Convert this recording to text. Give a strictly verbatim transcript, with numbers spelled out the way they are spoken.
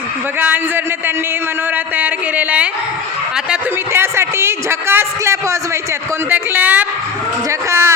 बघा, अंजरने त्यांनी मनोरा तयार केलेला आहे. आता तुम्ही त्यासाठी झकास क्लॅप वाजवायचे आहेत. कोणत्या क्लॅप? झकास.